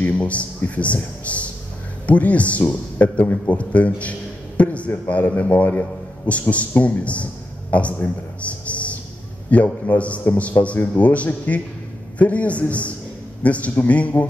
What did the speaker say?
E fizemos. Por isso é tão importante preservar a memória, os costumes, as lembranças. E é o que nós estamos fazendo hoje aqui, felizes, neste domingo.